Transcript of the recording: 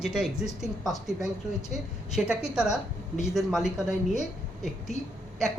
যেটা এক্সিস্টিং 5টি ব্যাংক রয়েছে সেটাকেই তারা নিজেদের মালিকানায় নিয়ে একটি একক।